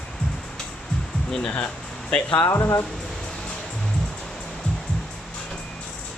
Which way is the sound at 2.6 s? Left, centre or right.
Left.